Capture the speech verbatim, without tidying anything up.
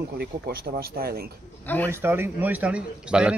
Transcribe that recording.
Koliko košta vaš styling? Moj styling, moj styling, Bana.